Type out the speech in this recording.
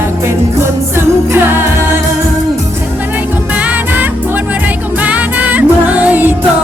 เป็นคนสำคัญ เมื่อไรก็มานะควรเมื่อไรก็มานะ ไม่ต้อง